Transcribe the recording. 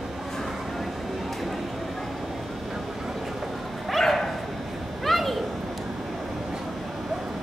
Ready!